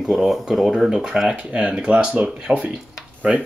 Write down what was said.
Good order, no crack, and the glass look healthy, right?